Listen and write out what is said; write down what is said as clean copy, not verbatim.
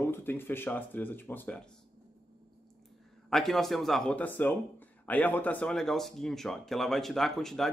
Tu tem que fechar as três atmosferas. Aqui nós temos a rotação. Aí a rotação é legal o seguinte, ó, que ela vai te dar a quantidade.